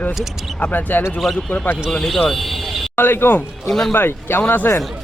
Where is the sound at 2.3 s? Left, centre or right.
Centre.